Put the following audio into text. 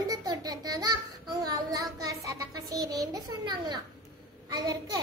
அந்த தோட்டத்தை தான் அவங்க அல்லாஹ்வுக்காக சதக்கா செய்யறேன்னு சொன்னாங்களாம். அதற்கு.